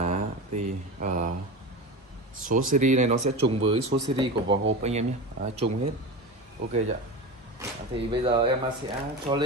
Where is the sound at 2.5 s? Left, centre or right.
Right.